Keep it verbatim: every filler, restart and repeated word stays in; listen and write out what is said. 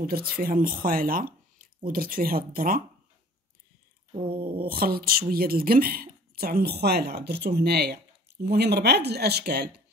ودرت فيها النخاله ودرت فيها الذرة وخلطت شوية د القمح تاع النخاله درتو هنايا. المهم ربعه د الاشكال.